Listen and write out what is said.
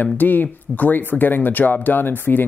Great for getting the job done and feeding